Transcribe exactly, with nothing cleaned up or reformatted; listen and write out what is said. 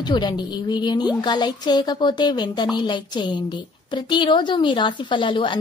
చూడండి. ఈ వీడియోని ఇంకా లైక్ చేయకపోతే వెంటనే లైక్ చేయండి. ప్రతిరోజు మీ రాశి ఫలాలు.